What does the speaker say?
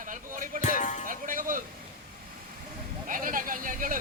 Bulb ஓடி போடுது, bulb உடைக்க போகுது.